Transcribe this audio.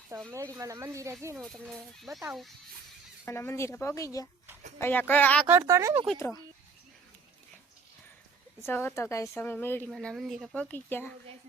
તો મેલડીમાના મંદિરે જઈને હું તમને બતાવું. માના મંદિરે પહોંચી ગયા. અહીંયા આ કરતો નહીં ને કૂતરો. જો તો ગાઈસ, અમે મેલડીમાના મંદિરે પહોંચી ગયા.